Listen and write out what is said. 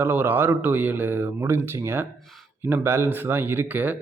ஒரு 6 to 7 முடிஞ்சிங்க. இன்னும் balance தான் இருக்குது.